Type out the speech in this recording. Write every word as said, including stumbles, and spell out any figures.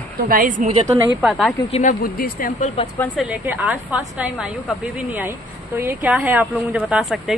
तो गाइज मुझे तो नहीं पता क्योंकि मैं बुद्धिस्ट टेम्पल बचपन से लेके आज first time I हूँ, कभी भी नहीं आई। तो ये क्या है आप लोग मुझे बता सकते हैं?